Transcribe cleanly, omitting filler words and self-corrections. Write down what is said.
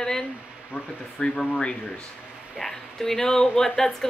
Work with the Free Burma Rangers. Yeah. Do we know what that's going